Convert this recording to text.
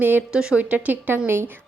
মেয়ের তো শরীরটা ঠিকঠাক নেই।